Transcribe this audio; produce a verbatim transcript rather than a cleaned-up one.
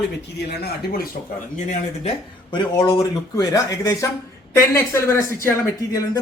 മെറ്റീരിയലാണ്, അടിപൊളി സ്റ്റോക്കാണ്. ഇങ്ങനെയാണ് ഇതിന്റെ ഒരു all over look വരിക. ഏകദേശം ടെൻ എക്സൽ വരെ സ്റ്റിച്ച് ചെയ്യാനുള്ള മെറ്റീരിയൽ ഉണ്ട്.